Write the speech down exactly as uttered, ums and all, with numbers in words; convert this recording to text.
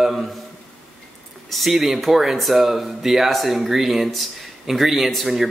Um, see the importance of the acid ingredients ingredients when you're